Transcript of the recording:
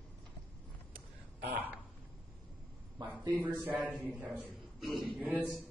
My favorite strategy in chemistry. Put the units